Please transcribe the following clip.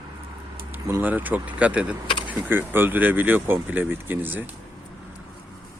Bunlara çok dikkat edin. Çünkü öldürebiliyor komple bitkinizi.